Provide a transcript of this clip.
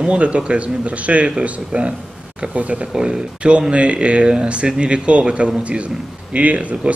Талмуда, только из Мидрашей, то есть это какой-то такой темный средневековый талмудизм. И, с другой